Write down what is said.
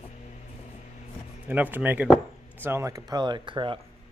Enough to make it sound like a pile of crap.